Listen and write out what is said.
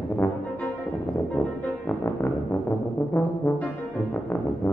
(no speech)